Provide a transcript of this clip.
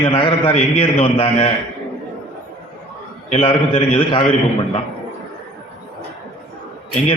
இந்த நகரத்தார் எங்கே இருந்து வந்தாங்க? எல்லாருக்கும் தெரிஞ்சது காவேரி பூம்பட்டினம் தான். எங்கே?